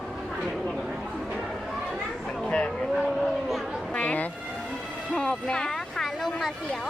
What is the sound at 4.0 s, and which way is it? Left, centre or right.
Vehicle, centre.